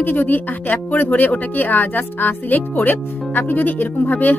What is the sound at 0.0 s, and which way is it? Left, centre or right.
Speech, left.